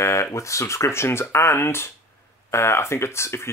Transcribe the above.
With subscriptions, and I think it's if you